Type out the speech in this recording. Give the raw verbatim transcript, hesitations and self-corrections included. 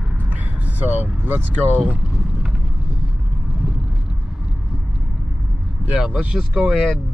So let's go. Yeah, let's just go ahead.